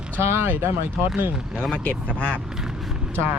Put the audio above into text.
ใช่ได้มาอีกทอดหนึ่ง แล้วก็มาเก็บสภาพ ใช่